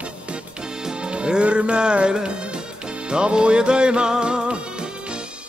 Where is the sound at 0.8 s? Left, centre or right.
Right.